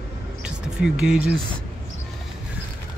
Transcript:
Just a few gauges.